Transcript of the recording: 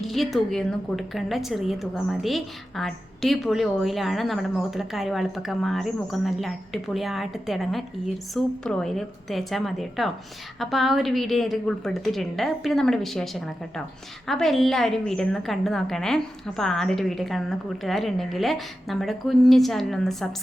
വലിയ തുകയൊന്നും കൊടുക്കണ്ട, ചെറിയ തുക മതി. അടിപൊളി ഓയിലാണ്. നമ്മുടെ മുഖത്തിലെ കരുവാളിപ്പൊക്കെ മാറി മുഖം നല്ല അടിപൊളിയായിട്ട് തിളങ്ങാൻ ഈ ഒരു സൂപ്പർ ഓയിൽ തേച്ചാൽ മതി കേട്ടോ. അപ്പോൾ ആ ഒരു വീഡിയോ ഇതിൽ ഉൾപ്പെടുത്തിയിട്ടുണ്ട്. പിന്നെ നമ്മുടെ വിശേഷങ്ങളൊക്കെ കേട്ടോ. അപ്പോൾ എല്ലാവരും വീഡിയോ ഒന്ന് കണ്ടു നോക്കണേ. അപ്പോൾ ആദ്യമായിട്ട് വീഡിയോ കാണുന്ന കൂട്ടുകാരുണ്ടെങ്കിൽ നമ്മുടെ കുഞ്ഞു ചാനലൊന്ന്